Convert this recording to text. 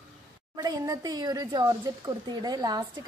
നമ്മുടെ ഇന്നത്തെ ഈ ഒരു ജോർജറ്റ് കുർത്തിയുടെ ലാസ്റ്റ്